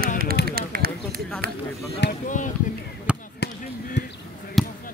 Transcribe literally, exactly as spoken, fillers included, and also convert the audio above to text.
D'accord, t'es ma frangine, lui.